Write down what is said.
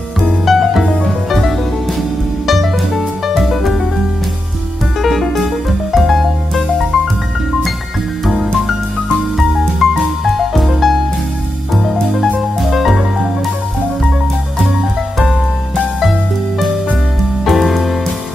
(no speech)